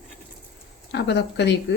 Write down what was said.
അപ്പോൾ ഇതൊക്കെ ഇതിലേക്ക്.